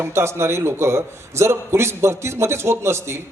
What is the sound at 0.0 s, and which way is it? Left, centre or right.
A man's voice, right.